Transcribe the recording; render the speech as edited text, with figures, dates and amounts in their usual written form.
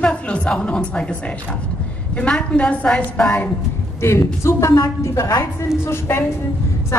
Überfluss auch in unserer Gesellschaft. Wir merken das, sei es bei den Supermärkten, die bereit sind zu spenden, sei